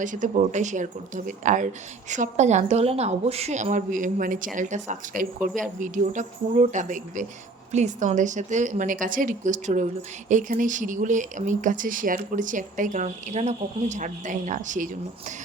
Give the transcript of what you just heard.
সাথে পুরোটাই শেয়ার করতে হবে। আর সবটা জানতে হলে না অবশ্যই আমার মানে চ্যানেলটা সাবস্ক্রাইব করবে আর ভিডিওটা পুরোটা দেখবে প্লিজ। তোমাদের সাথে মানে কাছে রিকোয়েস্ট রইল। এইখানে সিঁড়িগুলো আমি কাছে শেয়ার করেছি একটাই কারণ, এরা না কখনো ঝাড় দেয় না, সেই জন্য।